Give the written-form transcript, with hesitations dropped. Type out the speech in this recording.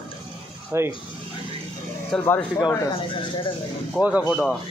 भाई चल बारिश की क्या उठे कौन सा फोटो?